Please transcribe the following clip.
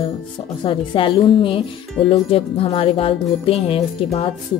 Sorry salon में वो लोग जब हमारे बाल धोते हैं उसके बाद।